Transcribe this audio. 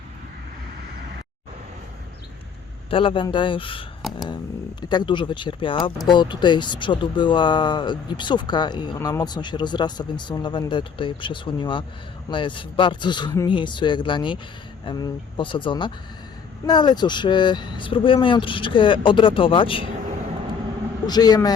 Ta lawenda już i tak dużo wycierpiała, bo tutaj z przodu była gipsówka i ona mocno się rozrasta, więc tą lawendę tutaj przesłoniła. Ona jest w bardzo złym miejscu jak dla niej posadzona. No ale cóż, spróbujemy ją troszeczkę odratować. Użyjemy